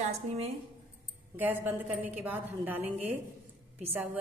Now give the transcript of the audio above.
चाशनी में गैस बंद करने के बाद हम डालेंगे पिसा हुआ।